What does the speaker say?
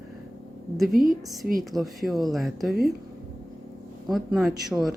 Дві світло-фіолетові, одна чорна.